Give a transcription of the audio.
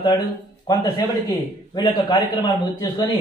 కొంతసేపటికి వీళ్ళ యొక్క కార్యక్రమాలు ముగిసి చేసుకొని.